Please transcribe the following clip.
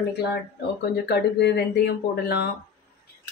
பண்ணிக்கலாம். கொஞ்சம் கடுகு வெந்தயம் போடலாம்.